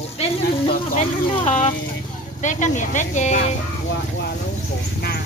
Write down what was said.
Peb lug luag, peb koj niam peb ces.